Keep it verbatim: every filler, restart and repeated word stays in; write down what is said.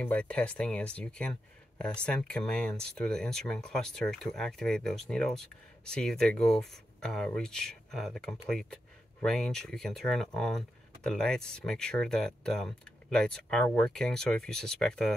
By testing is you can uh, send commands to the instrument cluster to activate those needles, see if they go uh, reach uh, the complete range. You can turn on the lights, make sure that um, lights are working. So if you suspect a